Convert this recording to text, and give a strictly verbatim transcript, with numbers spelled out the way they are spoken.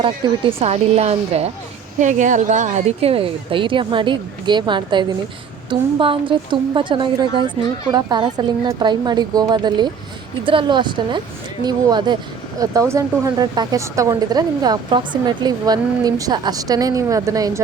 Activities ಆಡಿಲ್ಲ ಅಂದರೆ ಹೇಗೆ ಅಲ್ವಾ? ಅದಕ್ಕೆ ಧೈರ್ಯ ಮಾಡಿ ಗೇಮ್ ಆಡ್ತಾಯಿದ್ದೀನಿ. ತುಂಬ ಅಂದರೆ ತುಂಬ ಚೆನ್ನಾಗಿದೆ ಗೈಸ್. ನೀವು ಕೂಡ ಪ್ಯಾರಾಸೆಲ್ಲಿಂಗ್ನ ಟ್ರೈ ಮಾಡಿ ಗೋವಾದಲ್ಲಿ. ಇದರಲ್ಲೂ ಅಷ್ಟೇ, ನೀವು ಅದೇ thousand two hundred package ತೊಗೊಂಡಿದ್ರೆ ನಿಮಗೆ ಅಪ್ರಾಕ್ಸಿಮೇಟ್ಲಿ ಒಂದು ನಿಮಿಷ ಅಷ್ಟೇ ನೀವು ಅದನ್ನು ಎಂಜಾಯ್.